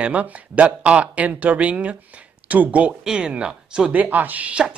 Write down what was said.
That are entering to go in. So they are shutting.